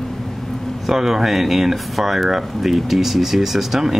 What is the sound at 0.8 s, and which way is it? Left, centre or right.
Speech, centre.